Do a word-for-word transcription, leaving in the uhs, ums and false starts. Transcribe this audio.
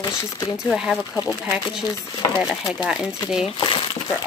Let's just get into it. I have a couple packages that I had gotten today for